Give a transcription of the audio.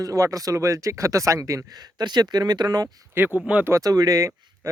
Water सोल्युबलची खतं सांगतील. तर शेतकरी मित्रांनो, हे खूप महत्त्वाचं व्हिडिओ आहे.